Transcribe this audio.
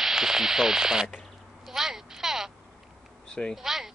Just defaults back. 1, 4. See? 1.